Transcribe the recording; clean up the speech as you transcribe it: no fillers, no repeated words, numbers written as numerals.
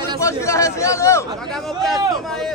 Não pode virar resenha, não. Joga a mão pra cima aí.